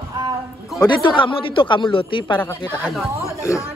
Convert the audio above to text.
O dito kamo Luti para kakitaan.